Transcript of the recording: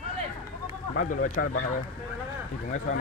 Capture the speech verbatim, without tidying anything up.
Baldo lo va a echar, vas a ver. Y con eso vamos.